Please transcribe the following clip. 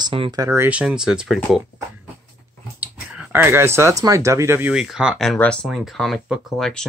Federation, so it's pretty cool. Alright guys, so that's my WWE and wrestling comic book collection.